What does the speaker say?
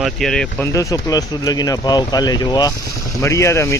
અત્યારે 1500 પ્લસ લગીના ભાવ કાલે જોવા મળ્યા હતા.